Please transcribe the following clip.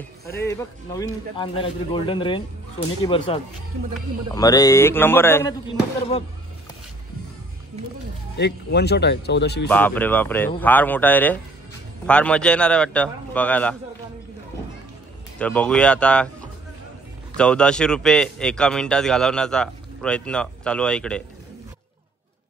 अरे हे बघ, नवीन आणलं काहीतरी, गोल्डन रेन, सोने की बरसात. अरे, एक नंबर आहे. बघ ना तू, किंमत तर बघ. एक वन शॉट आहे, 1420. बापरे बापरे, फार मोठा आहे रे. फार मजा येणार आहे वाटतं बघायला. तर बघूया आता, 1400 रुपये एका मिनिटात घालवण्याचा प्रयत्न चालू आहे इकडे.